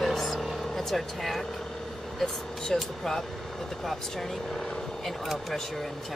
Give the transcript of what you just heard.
That's our tach. This shows the prop, with the props turning, and oil pressure and temperature.